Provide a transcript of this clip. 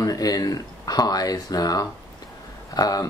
In Hythe now.